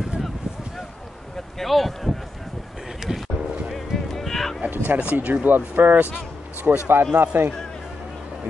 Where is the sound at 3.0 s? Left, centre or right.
Centre.